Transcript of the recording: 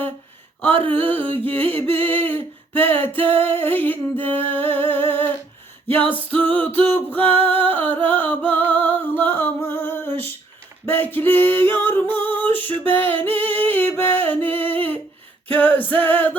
Arı gibi peteğinde. Yas tutup kara bağlamış, bekliyormuş beni, beni. Köse.